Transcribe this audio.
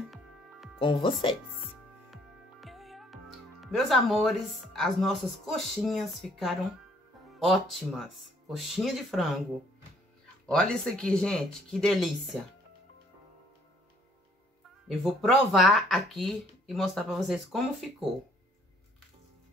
Com vocês. Meus amores, as nossas coxinhas ficaram ótimas. Coxinha de frango. Olha isso aqui, gente, que delícia. Eu vou provar aqui e mostrar pra vocês como ficou.